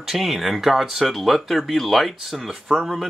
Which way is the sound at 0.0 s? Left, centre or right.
Centre.